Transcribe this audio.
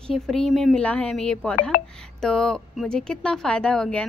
ये फ्री में मिला है हमें ये पौधा, तो मुझे कितना फ़ायदा हो गया।